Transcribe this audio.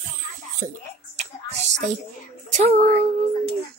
So yeah, stay tuned.